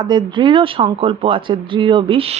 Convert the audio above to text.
তাদের দৃঢ় সংকল্প আছে, দৃঢ় বিশ্বাস।